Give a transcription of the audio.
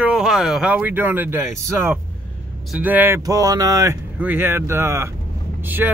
Ohio, how we doing today? So today Paul and I, we had shed.